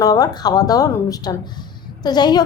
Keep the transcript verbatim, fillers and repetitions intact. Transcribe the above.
বাবার খাওয়া দাওয়ার অনুষ্ঠান। তো যাই হোক।